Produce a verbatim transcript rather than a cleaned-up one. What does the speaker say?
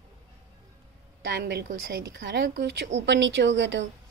Time बिल्कुल सही दिखा रहा है, कुछ ऊपर नीचे हो गया तो।